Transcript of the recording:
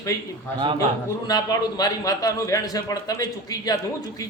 ભાઈ, એવું પૂરું ના પાડું તો મારી માતાનું વેણ છે, પણ તમે ચૂકી ગયા તો હું ચૂકી.